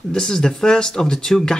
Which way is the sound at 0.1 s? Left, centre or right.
Centre.